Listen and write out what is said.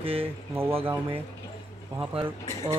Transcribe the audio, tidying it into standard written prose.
के महुआ गांव में वहाँ पर।